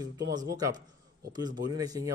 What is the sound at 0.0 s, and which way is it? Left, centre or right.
A man's voice, centre.